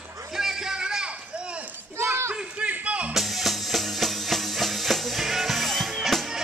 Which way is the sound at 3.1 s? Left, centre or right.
Centre.